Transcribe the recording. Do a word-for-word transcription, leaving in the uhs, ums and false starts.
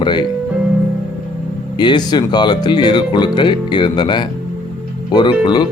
முறை. இயேசுவின் காலத்தில் இரு குழுக்கள் இருந்தன. ஒரு குழு.